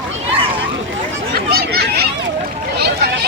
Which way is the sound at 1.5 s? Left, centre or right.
Right.